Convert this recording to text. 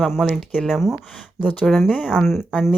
అమ్మోళ్ళ ఇంటికి వెళ్ళాము. ఇదో చూడండి, అన్ని.